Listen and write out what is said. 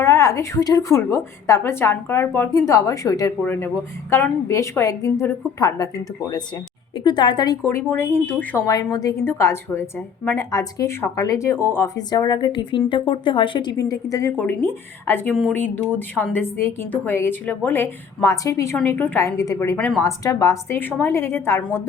করার আগে সোয়েটার খুলবো, তারপর চান করার পর কিন্তু আবার সোয়েটার পরে নেব, কারণ বেশ কয়েকদিন ধরে খুব ঠান্ডা কিন্তু পড়েছে। একটু তাড়াতাড়ি করি বলে কিন্তু সময়ের মধ্যে কিন্তু কাজ হয়ে যায়। মানে আজকে সকালে যে ও অফিস যাওয়ার আগে টিফিনটা করতে হয়, সেই টিফিনটা কিন্তু আজকে করিনি। আজকে মুড়ি, দুধ, সন্দেশ দিয়ে কিন্তু হয়ে গেছিলো বলে মাছের পিছনে একটু টাইম দিতে পারি। মানে মাছটা বাছতেই সময় লেগেছে, তার মধ্যে।